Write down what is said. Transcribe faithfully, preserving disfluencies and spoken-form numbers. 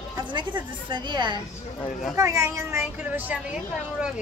از اونایی که تو دوست داریه. فکر کنم اگه این این کوله‌پشتی هم بگیریم کارمون راه.